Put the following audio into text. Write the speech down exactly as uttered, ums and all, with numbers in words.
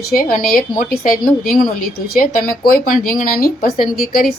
છે અને એક મોટી સાઈઝનું રીંગણું લીધું છે. તમે કોઈ પણ રીંગણાની પસંદગી કરી.